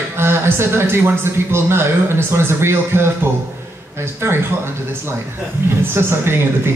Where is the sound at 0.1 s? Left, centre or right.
Right.